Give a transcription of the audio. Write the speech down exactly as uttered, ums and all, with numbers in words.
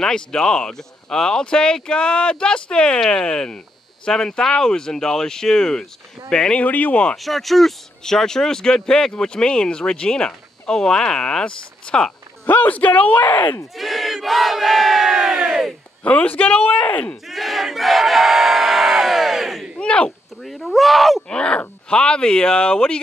Nice dog. Uh, I'll take uh, Dustin. seven thousand dollar shoes. Benny, who do you want? Chartreuse. Chartreuse, good pick, which means Regina. Last. Who's gonna win? Team Bobby! Who's gonna win? Team Benny! No. Three in a row! Javi, uh, what do you